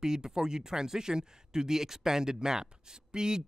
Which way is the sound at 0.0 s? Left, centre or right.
Right.